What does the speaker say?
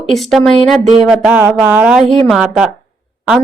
ఇష్టమైన దేవత వారాహి మాత.